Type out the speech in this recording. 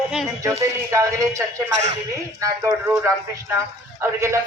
ನಿಮ್ ಜೊತೆಲಿ ಈಗಾಗಲೇ ಚರ್ಚೆ ಮಾಡಿದೀವಿ. ನಾಡಗೌಡರು, ರಾಮಕೃಷ್ಣ ಅವರಿಗೆಲ್ಲ.